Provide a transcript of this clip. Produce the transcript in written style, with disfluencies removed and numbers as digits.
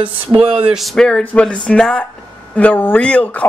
Spoil their spirits, but it's not the real